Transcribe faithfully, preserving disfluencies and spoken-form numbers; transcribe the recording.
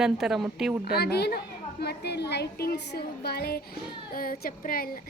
ಅಂತಾರ ಮುಟ್ಟಿ ವುಡ್. ಅದೇನು ಮತ್ತೆ ಲೈಟಿಂಗ್ಸ್, ಬಾಳೆ ಆ, ಚಪ್ರ ಎಲ್ಲ.